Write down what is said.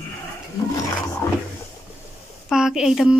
पाक एकदम।